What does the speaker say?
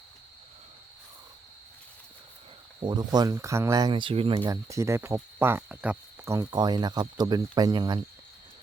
โอ้ทุกคนครั้งแรกในชีวิตเหมือนกัน ที่ได้พบปะกับกองกอยนะครับ ตัวเป็นๆอย่างนั้น